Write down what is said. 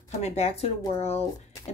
Coming back to the world. And